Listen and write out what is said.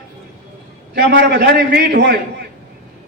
કે અમારા બધાની મીટ હોય.